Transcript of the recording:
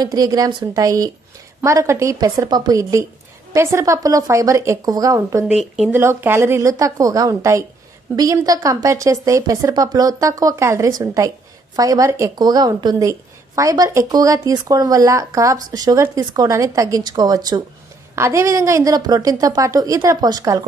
3 grams ఉంటాయి. మరొకటి పెసరపప్పు ఇడ్లీ. పెసరపప్పులో ఫైబర్ ఎక్కువగా ఉంటుంది. ఇందులో క్యాలరీలు తక్కువగా ఉంటాయి. బియ్యంతో కంపేర్ చేస్తే పెసరపప్పులో తక్కువ క్యాలరీస్ ఉంటాయి. ఫైబర్ ఎక్కువగా ఉంటుంది. ఫైబర్ ఎక్కువగా తీసుకోవడం వల్ల కార్బ్స్, షుగర్ తీసుకోవడాన్ని తగ్గించుకోవచ్చు. అదేవిధంగా ఇందులో ప్రోటీన్తో పాటు ఇతర పోషకాలు.